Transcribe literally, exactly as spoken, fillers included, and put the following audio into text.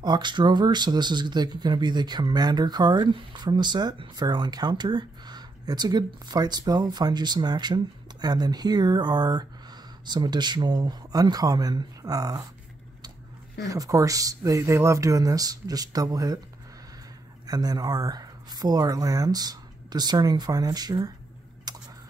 Ox Drover, so this is going to be the commander card from the set, Feral Encounter. It's a good fight spell, finds you some action. And then here are some additional uncommon. Uh, of course, they, they love doing this, just double hit. And then our full art lands, Discerning Financier.